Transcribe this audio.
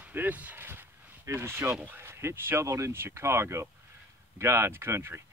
This is a shovel. It's shoveled in Chicago, God's country.